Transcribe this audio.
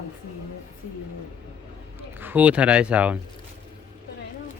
4 เมตร 4 เมตร คู่เท่าใดเสา ตัวไหนเนาะ?